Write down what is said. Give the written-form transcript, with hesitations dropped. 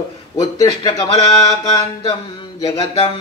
उत्तिष्ठ कमलाकान्तं जगतं.